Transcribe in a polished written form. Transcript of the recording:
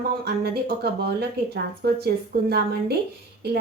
అన్నది ఒక బౌల్లోకి ట్రాన్స్ఫర్ చేసుకుందామండి. ఇలా.